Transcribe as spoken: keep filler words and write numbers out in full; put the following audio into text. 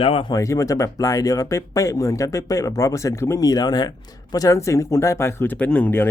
แล้วอะหอยที่มันจะแบบลายเดียวกันเป๊ะๆเหมือนกันเป๊ะๆแบบร้อยเปอร์เซ็นต์คือไม่มีแล้วนะฮะเพราะฉะนั้นสิ่งที่คุณได้ไปคือจะเป็นหนึ่งเดียวใน